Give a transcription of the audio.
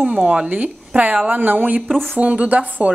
Mole, para ela não ir pro fundo da forma.